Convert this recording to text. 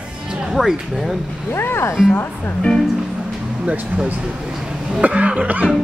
It's great, man. Yeah, it's awesome. Next president.